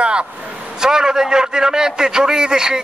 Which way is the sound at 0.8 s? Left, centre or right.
Centre.